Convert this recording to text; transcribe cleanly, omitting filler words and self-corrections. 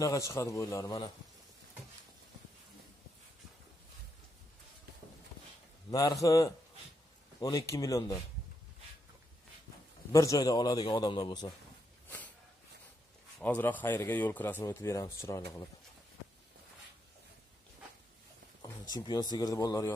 Shunaqa chiqadi bo'ylari mana. Narxi 12 milliondan. Bir joyda oladigan odamlar bo'lsa. Ozroq xayrga yo'l kirasini o'tib beramiz chiroyli qilib. Chempion sigirni bolalar.